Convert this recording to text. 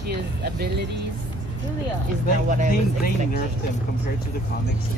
His abilities is not what I was expecting. They nerfed him compared to the comics.